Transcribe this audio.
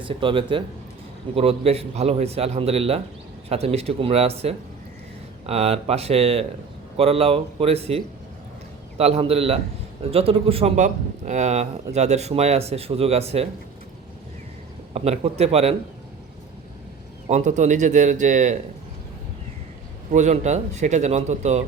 টবেতে growth বেশ ভালো হয়েছে আলহামদুলিল্লাহ। সাথে মিষ্টি কুমড়া আছে, আর পাশে করলাও করেছি। তো আলহামদুলিল্লাহ যতটুকু সম্ভব যাদের সময় আছে, সুযোগ আছে, আপনারা করতে পারেন। অন্তত নিজেদের যে প্রয়োজনটা সেটা যেন অন্তত।